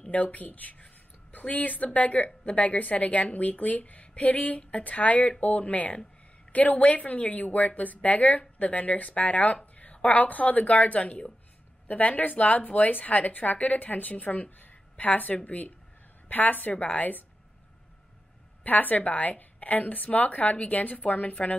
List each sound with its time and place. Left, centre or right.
0.1 s speech: left
0.7 s a sound: left
2.0 s a woman's voice: left
11.9 s a woman's voice: left
18.6 s a woman's voice: left